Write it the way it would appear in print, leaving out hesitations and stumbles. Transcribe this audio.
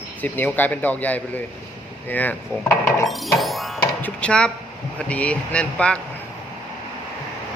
10 นิ้วกลายเป็นดอกใหญ่ไปเลย เนี่ยโฟม ชุบชับพอดีแน่นปัก